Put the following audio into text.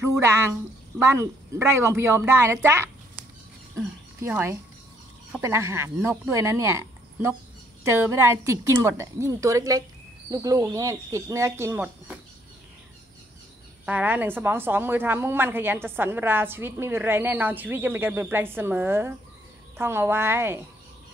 พลูด่างบ้านไร่วังพยอมได้นะจ๊ะ พี่หอย เขาเป็นอาหารนกด้วยนะเนี่ย นกเจอไม่ได้จิกกินหมดยิ่งตัวเล็กๆ ลูกๆเนี่ยจิกเนื้อกินหมด ไปแล้วหนึ่งสมองสองมือทำมุ่งมั่นขยันจัดสรรเวลาชีวิตไม่มีอะไรแน่นอนชีวิตยังมีการเปลี่ยนแปลงเสมอ ท่องเอาไว้